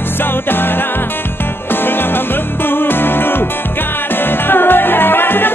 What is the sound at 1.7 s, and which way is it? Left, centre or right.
Music, left.